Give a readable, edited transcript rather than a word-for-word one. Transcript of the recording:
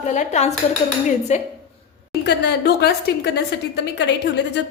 आपल्याला ट्रान्सफर करून घ्यायचे. ढोकळा स्टीम करण्यासाठी तर मी कढई ठेवले, त्याच्यात.